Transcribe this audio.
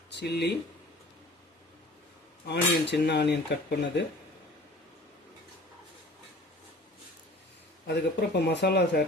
Chilli, onion, சின்ன onion cut பண்ணது. அதுக்கப்புறம் இப்போ மசாலாஸ் ஆட்.